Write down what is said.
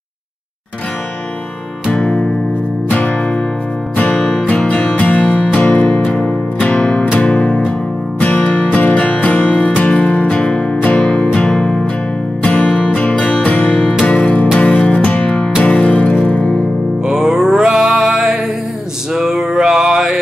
Arise, arise.